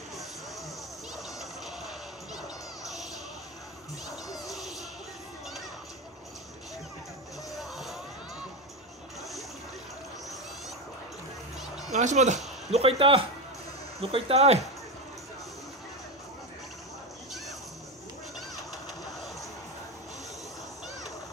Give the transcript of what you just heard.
あ、しまった。どっか行った。どっか行ったい。